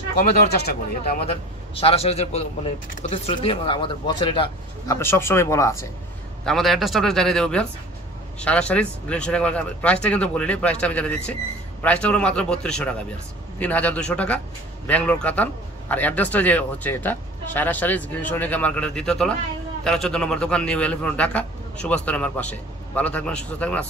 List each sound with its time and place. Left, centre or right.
0.2 s speech: left
1.2 s speech: left
6.4 s a man's voice: centre